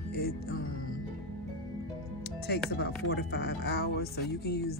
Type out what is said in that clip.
It takes about 4 to 5 hours, so you can use